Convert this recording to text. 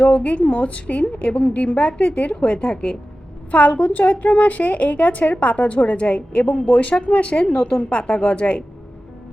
যৌগিক, মসৃণ এবং ডিম্বাকৃতির হয়ে থাকে। ফাল্গুন চৈত্র মাসে এই গাছের পাতা ঝরে যায় এবং বৈশাখ মাসে নতুন পাতা গজায়।